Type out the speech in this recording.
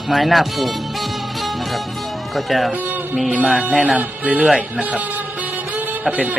ไม้น่าปลูก นะครับ ก็จะมีมาแนะนำเรื่อยๆนะครับ ถ้าเป็นไป